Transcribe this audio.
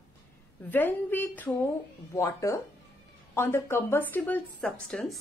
When we throw water on the combustible substance,